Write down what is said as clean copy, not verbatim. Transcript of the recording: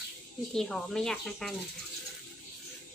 วิธีห่อไม่ยากนะคะนี่ค่ะ